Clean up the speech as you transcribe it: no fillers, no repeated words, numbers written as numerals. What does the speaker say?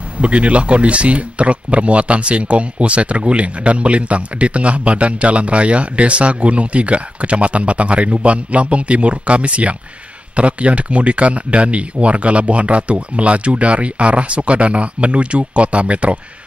Beginilah kondisi truk bermuatan singkong usai terguling dan melintang di tengah badan jalan raya Desa Gunung Tiga, Kecamatan Batanghari Nuban, Lampung Timur, Kamis siang. Truk yang dikemudikan Dani, warga Labuhan Ratu, melaju dari arah Sukadana menuju Kota Metro.